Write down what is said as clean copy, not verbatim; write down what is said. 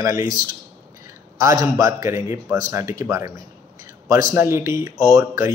Analyst. आज हम बात करेंगे पर्सनालिटी के बारे में। पर्सनालिटी और करियर।